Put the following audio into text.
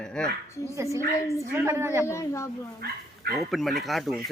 Open பண்ணி காட்டுவோம்.